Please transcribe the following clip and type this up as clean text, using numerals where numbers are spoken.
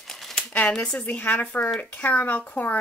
And this is the Hannaford Caramel Corn.